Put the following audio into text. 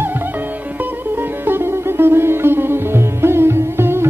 (no speech)